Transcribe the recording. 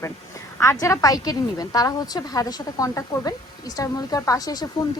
আর যারা পাইকারি নেবেন তারা হচ্ছে ভাইয়াদের সাথে কন্ট্যাক্ট করবেন, ইস্টার্ন মল্লিকার পাশে এসে ফোন।